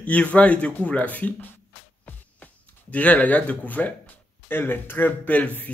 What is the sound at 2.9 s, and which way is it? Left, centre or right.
Speech, left.